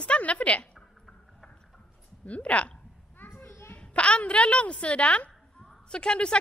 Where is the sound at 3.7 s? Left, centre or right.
Left.